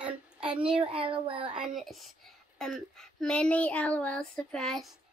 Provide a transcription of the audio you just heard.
A new LOL, and it's mini LOL surprise.